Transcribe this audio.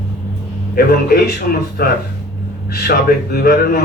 এবং এই সংস্থার সাবেক দুইবারের।